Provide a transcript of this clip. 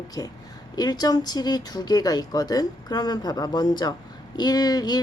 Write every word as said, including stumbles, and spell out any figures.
이렇게 일 점 칠이 두 개가 있거든. 그러면 봐봐. 먼저 일, 일.